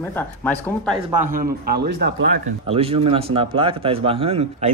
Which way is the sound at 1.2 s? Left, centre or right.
Right.